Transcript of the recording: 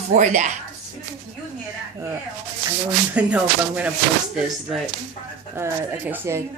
Before that. I don't even know if I'm gonna post this, but like I said,